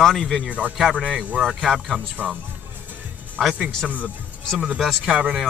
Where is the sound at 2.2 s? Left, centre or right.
Right.